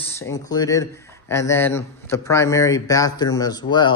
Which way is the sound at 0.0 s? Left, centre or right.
Centre.